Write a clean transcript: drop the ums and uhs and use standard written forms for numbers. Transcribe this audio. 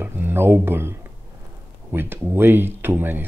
Noble with way too many.